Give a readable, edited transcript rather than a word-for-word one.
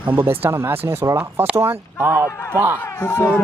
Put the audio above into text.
ரொம்ப பெஸ்ட்டான மேட்ச்னே சொல்லலாம். ஃபர்ஸ்ட் ஒன் அப்பா.